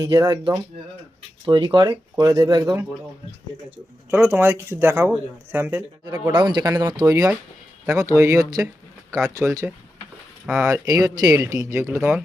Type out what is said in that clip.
নিজেরা একদম তৈরি করে করে দেবে একদম। চলো তোমাদের কিছু দেখাবো স্যাম্পেল। যেটা গোডাউন যেখানে তোমার তৈরি হয়, দেখো তৈরি হচ্ছে, কাজ চলছে। আর এই হচ্ছে এলটি, যেগুলো তোমার।